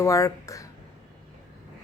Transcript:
Work.